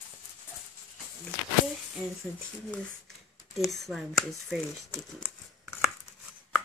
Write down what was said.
And continue this slime, which is very sticky.